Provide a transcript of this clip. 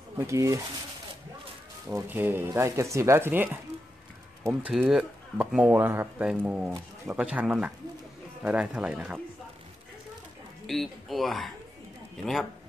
เมื่อกี้ โอเค ได้70แล้วทีนี้ ผมถือบักโมแล้วนะครับ แตงโมแล้วก็ชั่งน้ำหนัก ว่าได้เท่าไหร่นะครับ เห็นไหมครับ